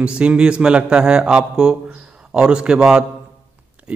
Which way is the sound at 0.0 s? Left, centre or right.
Centre.